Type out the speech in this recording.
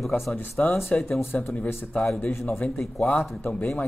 Educação à Distância e tem um centro universitário desde 94, então bem mais